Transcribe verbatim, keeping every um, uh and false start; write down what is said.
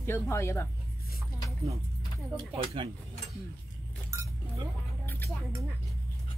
ជើងផយហ៎បង ផយឆ្ងាញ់។